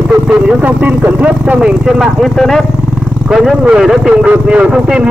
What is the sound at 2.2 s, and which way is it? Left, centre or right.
Speech, centre.